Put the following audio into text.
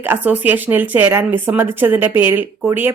അസോസിയേഷനിൽ ചേരാൻ വിസമ്മതിച്ചതിന്റെ പേരിൽ കൊടിയ.